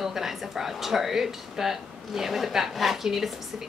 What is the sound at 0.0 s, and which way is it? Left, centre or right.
Speech, centre.